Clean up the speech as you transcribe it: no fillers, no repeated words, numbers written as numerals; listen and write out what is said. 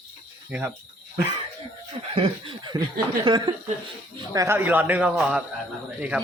นี่ครับ นะครับอีกหลอดหนึงครับพอครับ นี่ครับ